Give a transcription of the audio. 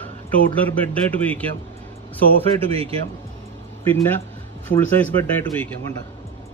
Toddler ബെഡായിട്ട് ഉപയോഗിക്കാം, സോഫയായിട്ട് ഉപയോഗിക്കാം, പിന്നെ ഫുൾ സൈസ് ബെഡായിട്ട് ഉപയോഗിക്കാം. കണ്ട.